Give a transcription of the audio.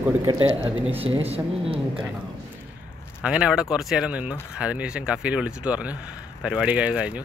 കൊടുക്കട്ടെ, അതിന് ശേഷം കാണാം. അങ്ങനെ അവിടെ കുറച്ച് നേരം നിന്നു. അതിനുശേഷം കഫീൽ വിളിച്ചിട്ട് പറഞ്ഞു പരിപാടി കഴിഞ്ഞു.